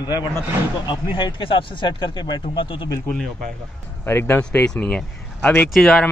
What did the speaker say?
रहा है, वरना तो मेरे को अपनी हाइट के हिसाब से सेट करके बैठूंगा तो बिल्कुल नहीं हो पाएगा। और एकदम स्पेस नहीं है। अब एक चीज़ और।